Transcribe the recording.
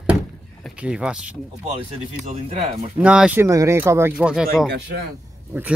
Aqui, vocês. Oh, Paulo, isso é difícil de entrar, mas. Não, isso é magrinho, cobre aqui qualquer Está coisa. Encaixado. Aqui.